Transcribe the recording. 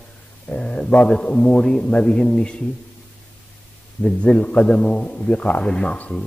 ضابط أموري، ما بيهمني شيء، بتزل قدمه وبيقع بالمعصية.